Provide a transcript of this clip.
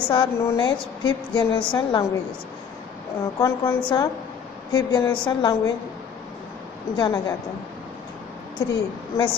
Are known as fifth generation languages. कौन कौन सा fifth generation language जाना जाता है? 3।